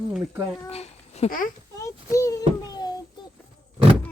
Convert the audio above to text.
നിൽക്കാം.